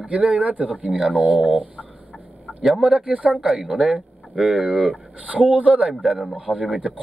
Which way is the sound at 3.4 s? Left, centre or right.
Centre.